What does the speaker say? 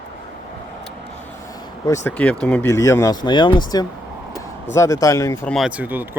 Ось такий автомобіль є в нас в наявності. За детальною інформацією додатково.